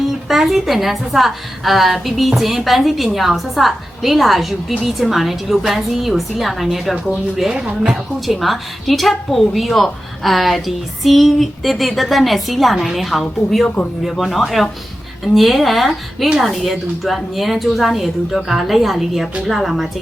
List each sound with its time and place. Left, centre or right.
0.3 s a woman's voice: centre
7.6 s a woman's voice: right
8.3 s a woman's voice: centre